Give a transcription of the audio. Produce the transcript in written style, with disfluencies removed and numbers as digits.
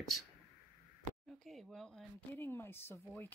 Okay, well, I'm getting my Savoy.